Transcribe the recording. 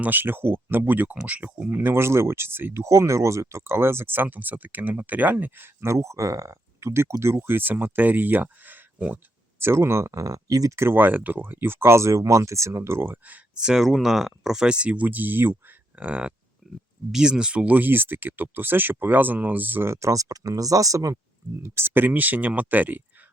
На шляху, на будь-якому шляху. Неважливо, чи це і духовний розвиток, але з акцентом все-таки не матеріальний, на рух туди, куди рухається матерія. От. Ця руна і відкриває дороги, і вказує в мантиці на дороги. Це руна професії водіїв, бізнесу, логістики, тобто все, що пов'язано з транспортними засобами, з переміщенням матерії.